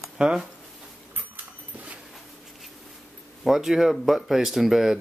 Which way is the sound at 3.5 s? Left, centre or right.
Centre.